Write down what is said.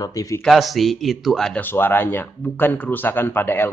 Notifikasi itu ada suaranya, bukan kerusakan pada.